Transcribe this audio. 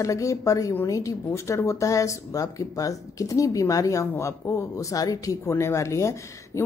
लगे, पर immunity booster होता है। आपके पास कितनी बीमारियां हो आपको वो सारी ठीक होने वाली है।